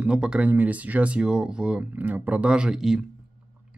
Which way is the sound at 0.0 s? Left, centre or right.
Centre.